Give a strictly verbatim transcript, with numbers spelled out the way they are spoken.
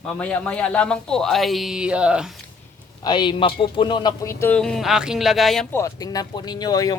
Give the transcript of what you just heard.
Mamaya-maya lamang po ay uh, ay mapupuno na po itong aking lagayan po. Tingnan po ninyo yung